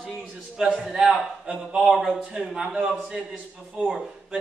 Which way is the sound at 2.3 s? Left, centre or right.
Centre.